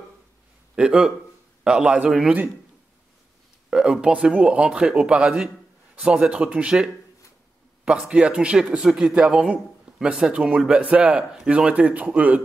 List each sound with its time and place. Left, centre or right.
0.7 s a man's voice: centre
3.7 s speech: centre